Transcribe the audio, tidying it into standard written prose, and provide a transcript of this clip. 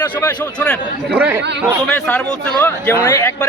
সবাই শুনেন, প্রথমে স্যার বলছিল যে উনি একবার।